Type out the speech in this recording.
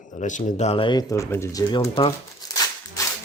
Lecimy dalej, to już będzie dziewiąta.